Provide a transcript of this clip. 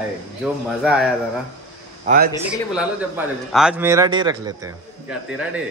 जो मजा आया था ना आज। खेलने के लिए बुला लो जब आ जाओ। आज मेरा डे रख लेते हैं। क्या तेरा डे?